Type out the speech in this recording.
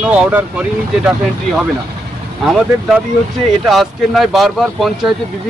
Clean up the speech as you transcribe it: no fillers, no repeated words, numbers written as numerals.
Order করেনি যে data entry হবে না। আমাদের দাবি হচ্ছে এটা আজকের নয়, বারবার পঞ্চায়েতে বিভিন্ন।